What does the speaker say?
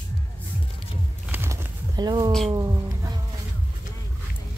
Hello.